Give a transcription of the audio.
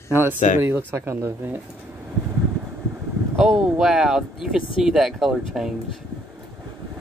Now let's see what he looks like on the vent. Oh wow, you can see that color change.